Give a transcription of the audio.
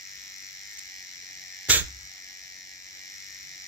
(no speech)